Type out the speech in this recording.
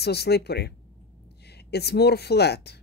So slippery. It's more flat.